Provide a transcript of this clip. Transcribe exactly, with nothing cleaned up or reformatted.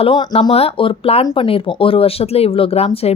நம்ம ஒரு பிளான் பண்ணியிருப்போம், ஒரு வருஷத்தில் இவ்வளோ கிராம்.